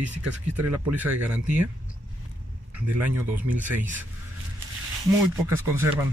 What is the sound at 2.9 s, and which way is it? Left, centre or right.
Speech, centre.